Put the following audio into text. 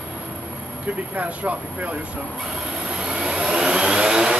Could be catastrophic failure, so.